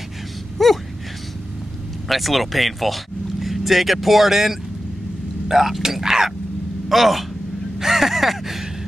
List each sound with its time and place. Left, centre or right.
0.6 s gasp: centre
2.0 s speech: centre
7.8 s a sound: centre